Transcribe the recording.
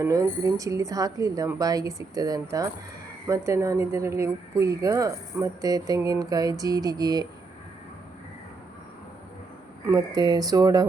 ನಾನು ಗ್ರೀನ್ ಚಿಲ್ಲಿದು ಹಾಕಲಿಲ್ಲ, ಬಾಯಿಗೆ ಸಿಗ್ತದಂತ. ಮತ್ತು ನಾನು ಇದರಲ್ಲಿ ಉಪ್ಪು ಈಗ ಮತ್ತು ತೆಂಗಿನಕಾಯಿ, ಜೀರಿಗೆ ಮತ್ತು ಸೋಡಾ.